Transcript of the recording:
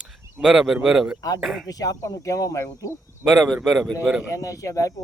બરાબર બરાબર 8 દિવસ પછી આપવાનું કહેવામાં આવ્યું હતું. બરાબર બરાબર બરાબર. એના હિસાબે આપ્યું.